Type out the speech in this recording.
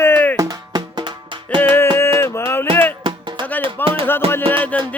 ए माऊली, सकाळचे 6:45 वाजले आहेत आणि.